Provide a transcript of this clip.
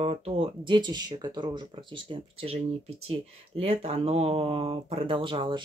То детище, которое уже практически на протяжении 5 лет, оно продолжало